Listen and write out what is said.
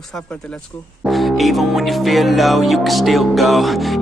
साफ करते, let's go. Even when you feel low, you can still go.